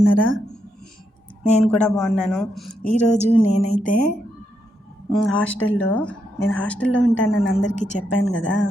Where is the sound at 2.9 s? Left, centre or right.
Left.